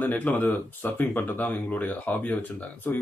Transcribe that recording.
நெட்ல வந்து சர்ஃபிங் பண்றது தான் எங்களுடைய ஹாபியா வச்சிருந்தாங்க. ஸோ.